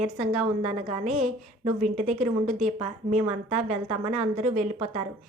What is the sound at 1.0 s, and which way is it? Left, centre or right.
Speech, right.